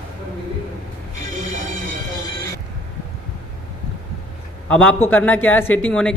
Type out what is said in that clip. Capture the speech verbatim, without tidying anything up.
अब आपको करना क्या है, सेटिंग होने।